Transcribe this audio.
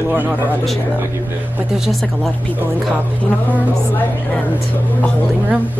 Law and Order audition though. But there's just like a lot of people in cop uniforms and a holding room.